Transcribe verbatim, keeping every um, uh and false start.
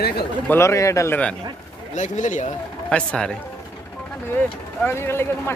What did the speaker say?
Blur के डाल रानी like मिलल या। सारे।